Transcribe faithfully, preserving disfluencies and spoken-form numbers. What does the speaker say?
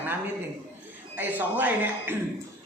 น้ำนิดหนึ่งไอ้สองไร่เนี่ย